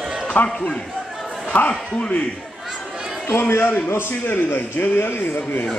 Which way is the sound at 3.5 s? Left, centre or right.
Left.